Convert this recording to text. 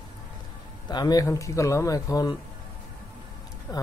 তা আমি এখন কি করলাম, এখন।